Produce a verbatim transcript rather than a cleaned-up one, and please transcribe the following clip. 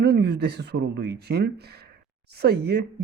yüzdesi sorulduğu için sayıyı